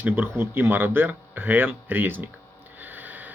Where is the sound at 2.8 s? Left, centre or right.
Right.